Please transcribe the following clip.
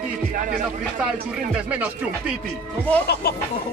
Haciendo freestyle, tú rindes menos que un piti. ¿Cómo?